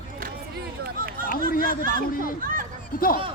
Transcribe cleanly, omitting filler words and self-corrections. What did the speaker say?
마무리 해야 돼, 마무리. 붙어.